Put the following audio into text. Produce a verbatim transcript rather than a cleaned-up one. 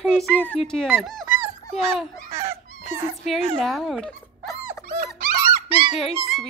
Crazy if you did. Yeah, because it's very loud. You're very sweet.